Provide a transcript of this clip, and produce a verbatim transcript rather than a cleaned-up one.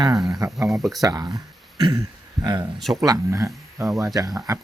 นะครับเข้ามาปรึกษา เอ่อโช้คหลังนะฮะก็ว่าจะอัพ